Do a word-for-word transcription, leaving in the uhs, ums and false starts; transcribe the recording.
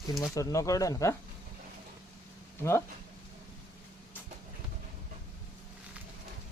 મસર ન કરડે ને? હા હા.